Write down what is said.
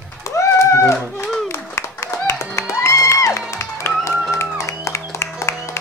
Thank you very much.